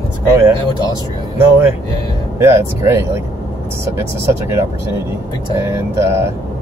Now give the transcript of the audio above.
It's great. Oh yeah. I went to Austria. Yeah. No way. Yeah. Yeah, it's great. Like it's such a good opportunity. Big time. And.